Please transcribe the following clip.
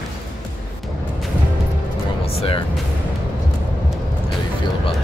We're almost there. How do you feel about